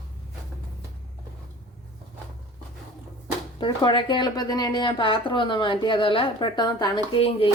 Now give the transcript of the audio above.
ഇപ്പോൾ കുഴക്ക എളുപ്പത്തിന് വേണ്ടി ഞാൻ പാത്രം ഒന്ന് മാറ്റി, അതുപോലെ പെട്ടെന്ന് തണുക്കുകയും ചെയ്യും.